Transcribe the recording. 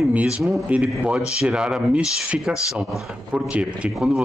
Animismo, ele pode gerar a mistificação. Por quê? Porque quando